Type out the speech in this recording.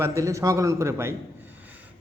বাদ দিলে সমাকলন করে পাই।